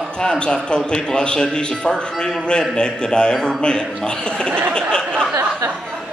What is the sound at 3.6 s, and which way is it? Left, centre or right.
Speech, left.